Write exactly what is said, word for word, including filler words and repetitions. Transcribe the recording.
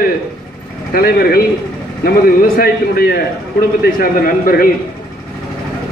தலைவர்கள், நமது விவசாயத்தினுடைய குடும்பத்தை சார்ந்த நண்பர்கள்.